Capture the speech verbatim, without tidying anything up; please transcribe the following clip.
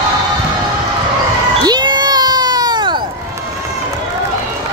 Yeah!